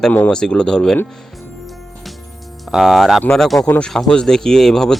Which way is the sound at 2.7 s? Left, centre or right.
Centre.